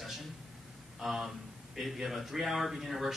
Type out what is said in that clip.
Session. We have a 3-hour beginner workshop.